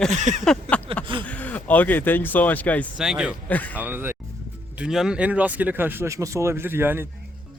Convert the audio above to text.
Okay, thank you so much, guys. Thank you. Have a nice day. Dünyanın en rastgele karşılaşması olabilir. Yani.